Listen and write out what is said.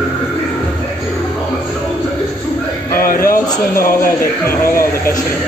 Real sonunda halaldır etmək, halaldır, qəşəng.